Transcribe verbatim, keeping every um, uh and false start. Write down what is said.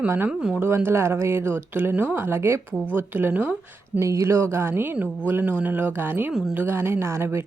మనం మూడు వందల అరవై ఐదు ఒత్తులను అలాగే పువ్వొత్తులను నెయ్యిలో కానీ నువ్వుల నూనెలో కానీ ముందుగానే నానబెట్టి.